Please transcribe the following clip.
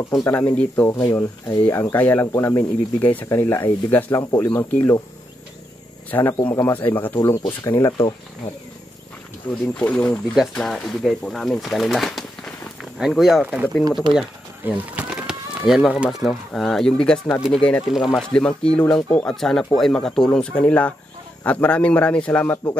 Pagpunta namin dito ngayon ay ang kaya lang po namin ibibigay sa kanila ay bigas lang po, 5 kilo. Sana po mga kamas ay makatulong po sa kanila to. At ito din po yung bigas na ibigay po namin sa kanila. Ayan kuya, tanggapin mo to kuya. Ayan. Ayan mga kamas, no. Yung bigas na binigay natin mga kamas, 5 kilo lang po, at sana po ay makatulong sa kanila. At maraming maraming salamat po.